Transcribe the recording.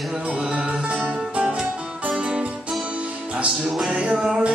Worth. I still wear your